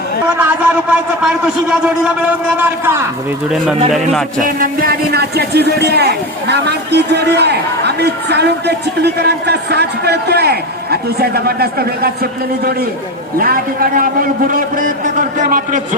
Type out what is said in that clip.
2,000 रुपयाचं पारितोषिक या जोडीला मिळवून देणार का? जोडे नंद्या आणि नाचा. नंद्या आणि नाच्याची जोडी आहे, नामांकित जोडी आहे. अमित साळुंके चिखलीकरांचा साज पळतोय. अतिशय जबरदस्त वेगात सुटलेली जोडी. या ठिकाणी अमोल गुरव प्रयत्न करतोय, मात्र.